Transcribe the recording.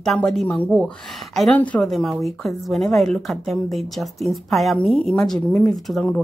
Kitambo hadi manguo, I don't throw them away because whenever I look at them, they just inspire me. Imagine mimi vitu zangu ndo.